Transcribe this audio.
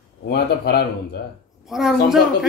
उहाँ त फरार हुनुहुन्छ। फरार हुनुहुन्छ।